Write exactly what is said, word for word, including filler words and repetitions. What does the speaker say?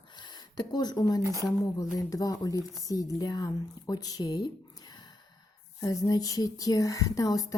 Також у мене замовили два олівці для очей. Значить, на останній.